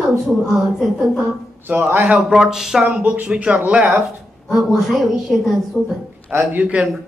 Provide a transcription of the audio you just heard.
到处在分发。 So I have brought some books which are left, 我还有一些的书本， and you can.